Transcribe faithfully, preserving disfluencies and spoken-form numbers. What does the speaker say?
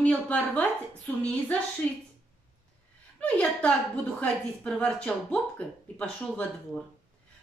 Сумел порвать, сумей зашить. Ну, я так буду ходить, проворчал Бобка и пошел во двор.